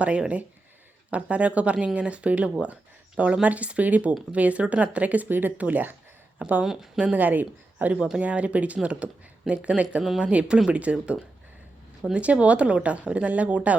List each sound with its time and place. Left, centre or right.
0.0 s speech: right
7.9 s speech: centre
8.2 s speech: right
12.2 s speech: right